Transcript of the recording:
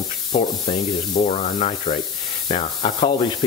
Important thing is boron nitrate. Now, I call these